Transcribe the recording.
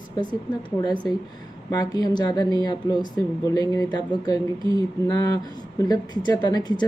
बस इतना थोड़ा सा ही, बाकी हम ज़्यादा नहीं आप लोग से बोलेंगे, नहीं तो आप लोग कहेंगे कि इतना मतलब खींचा था ना खींचा।